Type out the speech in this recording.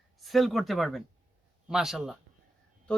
Sell করতে পারবেন মাশাল্লাহ। তো।